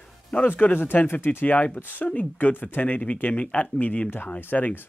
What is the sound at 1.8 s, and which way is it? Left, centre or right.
Speech, left.